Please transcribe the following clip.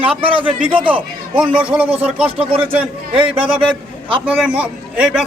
আপনারা যে বিগত 15-16 বছর কষ্ট করেছেন, এই ভেদাভেদ আপনাদের এই।